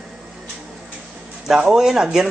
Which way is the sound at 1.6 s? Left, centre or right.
Centre.